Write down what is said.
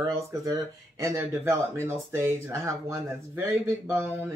Girls, because they're in their developmental stage, and I have one that's very big bone.